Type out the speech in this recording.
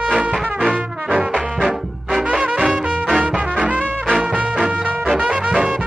(no speech)